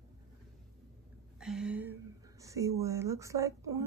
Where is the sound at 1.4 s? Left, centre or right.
Centre.